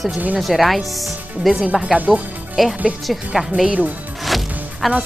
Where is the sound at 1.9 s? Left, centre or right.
Right.